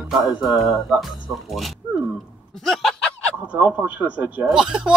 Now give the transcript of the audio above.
That's a tough one. I don't know, I'm probably just going to say Jay.